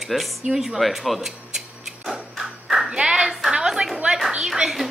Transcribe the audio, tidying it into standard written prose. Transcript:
This? You and João. Wait, hold it. Yes, and I was like, what even?